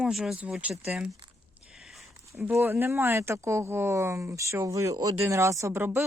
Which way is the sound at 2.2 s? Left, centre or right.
Centre.